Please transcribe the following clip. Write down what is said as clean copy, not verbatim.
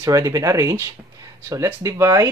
It's already been arranged. So let's divide.